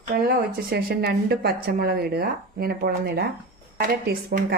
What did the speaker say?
വെള്ളം ഒഴിച്ച ശേഷം 2 പച്ചമുളക് ഇടുക, ഇങ്ങനെ പൊളന്നിടുക. 1/2 ടീസ്പൂൺ.